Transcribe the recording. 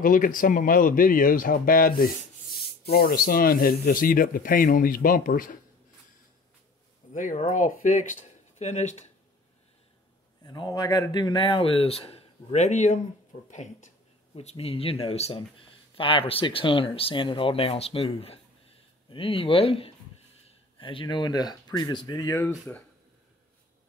Look at some of my other videos, how bad the Florida sun had just eat up the paint on these bumpers. They are all fixed, finished, and all I got to do now is ready them for paint, which means, you know, some 500 or 600, sand it all down smooth. But anyway, as you know in the previous videos, the